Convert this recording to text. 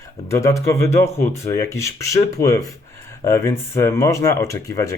Dodatkowy dochód, jakiś przypływ, więc można oczekiwać.